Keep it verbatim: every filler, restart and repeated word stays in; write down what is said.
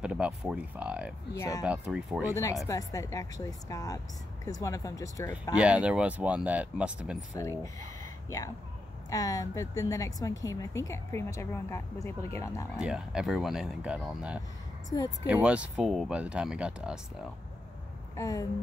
At about forty-five. Yeah. So about three forty-five. Well, the next bus that actually stopped, because one of them just drove by. Yeah, there was one that must have been full. Yeah. Um, but then the next one came, and I think pretty much everyone got was able to get on that one. Yeah, everyone I think got on that. So that's good. It was full by the time it got to us, though. Um.